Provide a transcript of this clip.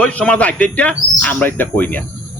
ওই সমাজ আইতে আমরা এটা কই না।